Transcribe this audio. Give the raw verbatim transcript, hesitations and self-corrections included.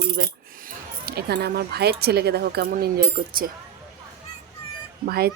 তুলবে। এখানে আমার ভাইয়ের ছেলেকে দেখো কেমন এনজয় করছে। ভাইয়ের।